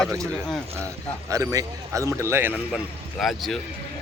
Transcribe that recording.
கிடச்சிருக்கு. அருமை. அது மட்டும் இல்லை, என் நண்பன் ராஜு.